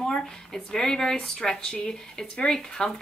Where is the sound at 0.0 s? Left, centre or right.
Centre.